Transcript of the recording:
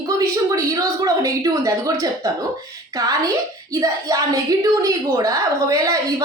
ఇంకో విషయం కూడా, ఈ రోజు కూడా ఒక నెగిటివ్ ఉంది, అది కూడా చెప్తాను. కానీ ఇది ఆ నెగిటివ్ని కూడా ఒకవేళ.